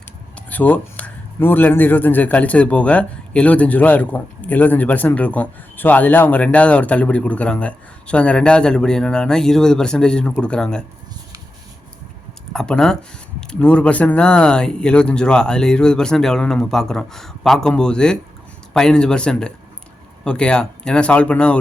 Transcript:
So 100லேருந்து 25 கழிச்சது போக 75 ரூபா இருக்கும், 75% இருக்கும். ஸோ அதில் அவங்க ரெண்டாவது ஒரு தள்ளுபடி கொடுக்குறாங்க. ஸோ அந்த ரெண்டாவது தள்ளுபடி என்னென்னா 20%னு கொடுக்குறாங்க. அப்போனா 100% தான் 75 ரூபா. அதில் 20% எவ்வளோன்னு நம்ம பார்க்குறோம். பார்க்கும்போது 15%. ஓகேயா? ஏன்னா சால்வ் பண்ணால்.